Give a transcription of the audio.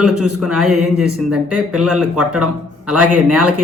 పిల్లలు చూసుకుని ఆయా ఏం చేసిందంటే పిల్లల్ని కొట్టడం, అలాగే నేలకి.